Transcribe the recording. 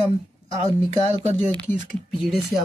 हम निकाल कर जो है कि इसके पिंजड़े से।